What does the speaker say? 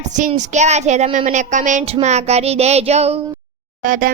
Scenes કેવા છે તમે મને કમેન્ટમાં કરી દેજો. તો તમે.